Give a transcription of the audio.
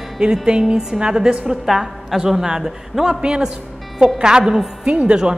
Ele tem me ensinado a desfrutar a jornada, não apenas focado no fim da jornada.